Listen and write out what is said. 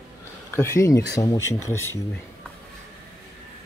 Кофейник сам очень красивый.